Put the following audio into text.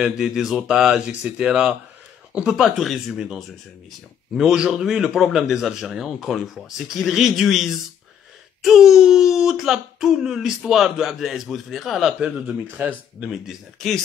Des otages, etc. On ne peut pas tout résumer dans une seule mission. Mais aujourd'hui, le problème des Algériens, encore une fois, c'est qu'ils réduisent toute l'histoire de Abdelaziz Bouteflika à la période de 2013-2019. Qui